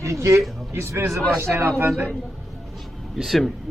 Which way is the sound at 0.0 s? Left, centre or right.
Right.